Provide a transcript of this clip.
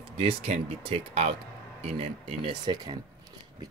This can be taken out in a second.